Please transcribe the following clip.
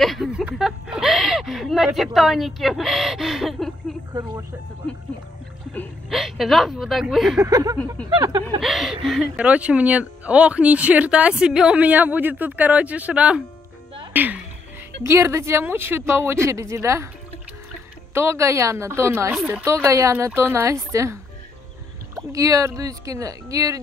На Титанике. Хорошая собака. Раз вот так будет. Короче, мне... Ох, ни черта себе, у меня будет тут, короче, шрам. Да? Герда тебя мучают по очереди, да? То Гаяна, то Настя, то Гаяна, то Настя. Гердочкина,